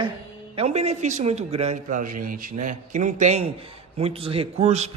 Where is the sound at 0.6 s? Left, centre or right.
Right.